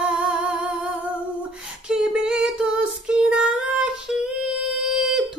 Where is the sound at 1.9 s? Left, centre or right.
Centre.